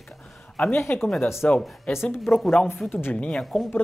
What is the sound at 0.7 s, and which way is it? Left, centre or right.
Speech, left.